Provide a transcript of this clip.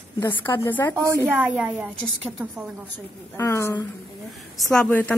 Доска для записи? Oh yeah. Just kept on falling off. So I Слабые там.